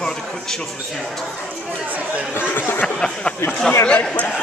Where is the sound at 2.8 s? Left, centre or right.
Centre.